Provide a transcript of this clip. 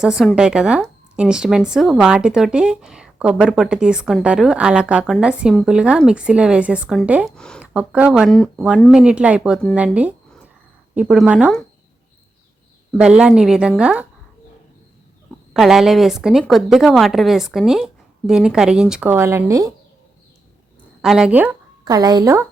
ఉంటాయి కదా ఇన్స్ట్రుమెంట్స్, వాటితోటి కొబ్బరి పొట్టు తీసుకుంటారు. అలా కాకుండా సింపుల్గా మిక్సీలో వేసేసుకుంటే ఒక్క వన్ మినిట్లో అయిపోతుందండి. ఇప్పుడు మనం బెల్లాన్ని ఈ విధంగా కళాయిలో వేసుకుని కొద్దిగా వాటర్ వేసుకుని దీన్ని కరిగించుకోవాలండి. అలాగే కళాయిలో